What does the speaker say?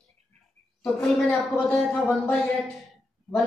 तो कल मैंने आपको बताया था 1/8।